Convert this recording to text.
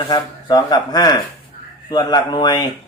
นะครับ2กับ5ส่วนหลักหน่วย